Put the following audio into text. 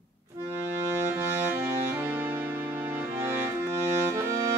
(no speech)